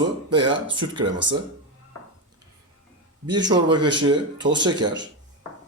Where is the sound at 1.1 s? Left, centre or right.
Right.